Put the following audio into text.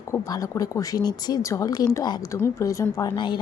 খুব ভালো করে কষিয়ে নিচ্ছি। জল কিন্তু একদমই প্রয়োজন পড়ে না এই।